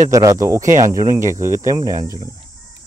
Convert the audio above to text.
더라도 오케이 안 주는 게 그것 때문에 안 주는 거예요.